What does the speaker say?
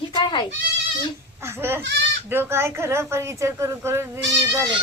ही काय हाय ही? अगं, डोकं आहे खरं, पण विचार करून करून मी झालं.